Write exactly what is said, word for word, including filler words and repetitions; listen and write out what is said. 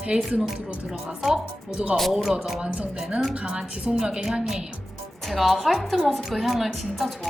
Base note로 들어가서 모두가 어우러져 완성되는 강한 지속력의 향이에요. 제가 화이트 머스크 향을 진짜 좋아.